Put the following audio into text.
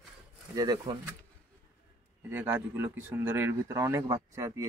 এই যে দেখুন, এই যে গাছগুলো কি সুন্দর, এর ভিতরে অনেক বাচ্চা দিয়ে।